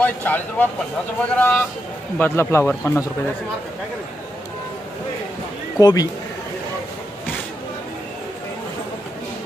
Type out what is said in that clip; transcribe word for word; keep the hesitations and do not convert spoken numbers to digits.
चाळीस रुपये, पन्नास रुपये करा. बदला फ्लावर पन्नास रुपये. कोबी.